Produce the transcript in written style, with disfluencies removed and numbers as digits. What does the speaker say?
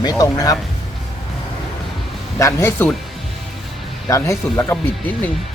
ไม่ตรงนะครับ ดันให้สุด ดันให้สุดแล้วก็บิดนิดนึง